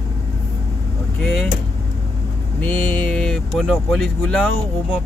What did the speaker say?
Okey. Ni Pondok Polis Gulau, rumah.